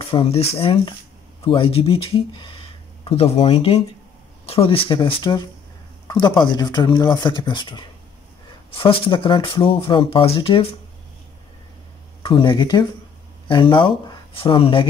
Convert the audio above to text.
From this end to IGBT to the winding through this capacitor to the positive terminal of the capacitor. First the current flow from positive to negative, and now from